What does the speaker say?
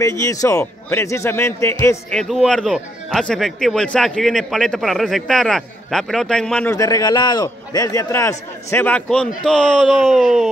Mellizo, precisamente es Eduardo. Hace efectivo el saque, viene Paleta para receptar. La pelota en manos de Regalado. Desde atrás se va con todo.